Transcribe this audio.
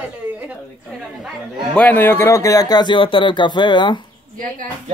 Bueno, yo creo que ya casi va a estar el café, ¿verdad? Ya casi.